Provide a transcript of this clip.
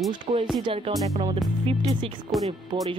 Boost করেছি, যার কারণে এখন আমাদের 56 করে বডি।